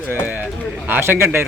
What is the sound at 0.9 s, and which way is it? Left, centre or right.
Speech, right.